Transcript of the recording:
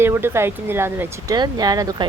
ദേവൂട്ടി കഴിക്കുന്നില്ല എന്ന് വെച്ചിട്ട് ഞാനത്.